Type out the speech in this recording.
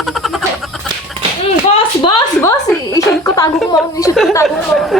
Boss, boss, boss! I-shoot ko, tago ko mo. I-shoot ko, tago ko mo.